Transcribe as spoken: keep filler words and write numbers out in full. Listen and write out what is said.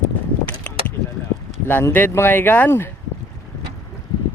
Landed, mga igan.